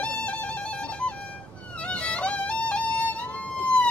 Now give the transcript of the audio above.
(no speech)